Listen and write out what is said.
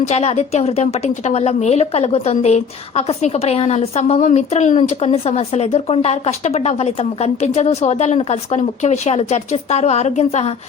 చేయాలి. ఆదిత్య హృదయం పఠించడం వల్ల మేలు కలుగుతుంది. ఆకస్మిక ప్రయాణాలు సంభవం. మిత్రుల నుంచి కొన్ని సమస్యలు ఎదుర్కొంటారు. కష్టపడ్డ ఫలితం కనిపించదు. సోదరులను కలుసుకొని ముఖ్య విషయాలు చర్చిస్తారు. ఆరోగ్యం సహా.